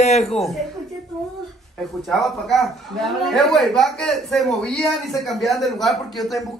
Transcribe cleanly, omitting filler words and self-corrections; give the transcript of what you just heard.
Viejo. Escuché todo. Escuchaba para acá. Güey, va que se movían y se cambiaban de lugar porque yo también busqué.